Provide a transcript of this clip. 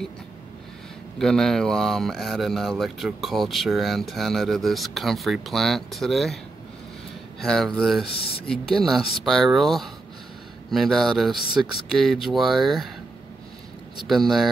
Gonna add an electroculture antenna to this comfrey plant today. Have this Ighina spiral made out of 6 gauge wire. It's been there